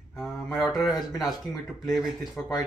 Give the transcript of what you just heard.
My daughter has been asking me to play with this for quite